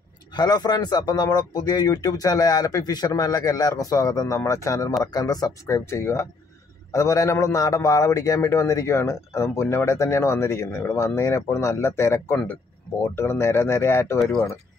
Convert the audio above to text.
Hello friends, അപ്പം നമ്മുടെ പുതിയ യൂട്യൂബ് ചാനൽ ആലപ്പി ഫിഷർമാനിലൊക്കെ എല്ലാവർക്കും സ്വാഗതം. നമ്മുടെ ചാനൽ മറക്കാണ്ട് സബ്സ്ക്രൈബ് ചെയ്യുക. അതുപോലെ തന്നെ നമ്മൾ നാടൻ വാള പിടിക്കാൻ വേണ്ടി വന്നിരിക്കുകയാണ്. അതും പുന്നമട തന്നെയാണ് വന്നിരിക്കുന്നത്. ഇവിടെ വന്നു കഴിഞ്ഞാൽ എപ്പോഴും നല്ല തിരക്കുണ്ട്. ബോട്ടുകൾ നിര നിരയായിട്ട് വരുവാണ്.